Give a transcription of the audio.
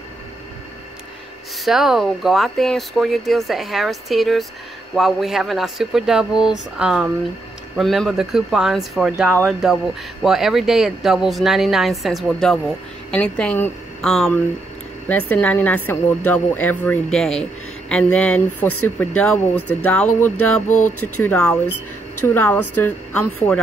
So go out there and score your deals at Harris Teeter's while we're having our super doubles. Remember the coupons for $1 double. Well, every day it doubles. 99 cents will double. Anything less than 99 cents will double every day. And then for super doubles, the dollar will double to $2, $2 to $4.